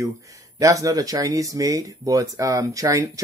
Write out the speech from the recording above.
That's not a Chinese made, but China.